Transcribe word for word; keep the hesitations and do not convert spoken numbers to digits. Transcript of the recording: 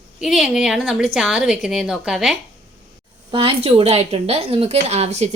ഇനി എങ്ങനെയാണ് നമ്മൾ ചാറ് വെക്കുന്നതെന്ന് നോക്കാവേ. പാൻ ചൂടായിട്ടുണ്ട്. നമുക്ക് ആവശ്യത്തിന്.